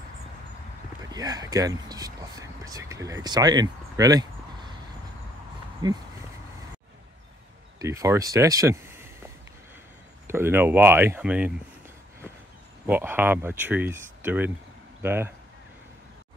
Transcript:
But yeah, again, just nothing particularly exciting, really. Deforestation. Don't really know why. I mean, what harm are trees doing there?